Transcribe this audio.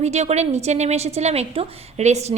Video করে নিচে নেমে এসেছিলাম একটু রেস্ট।